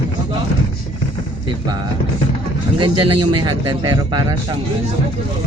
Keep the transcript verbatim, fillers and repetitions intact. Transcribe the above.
Diba? Hanggang dyan lang yung may hagdan, pero para siyang ano,